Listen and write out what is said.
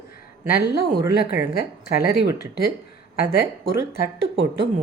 நல்லா உருளைக்கிழங்கை கிளறி விட்டுட்டு அதை ஒரு தட்டு போட்டு.